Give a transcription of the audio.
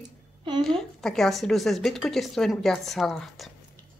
Mhm. Tak já si jdu ze zbytku těstovin udělat salát.